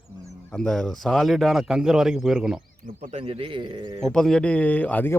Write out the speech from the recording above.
அந்த சாலிடான கங்கர் வரைக்கும் போயிருக்கணும். 35 அடி. 35 அடி அதிக.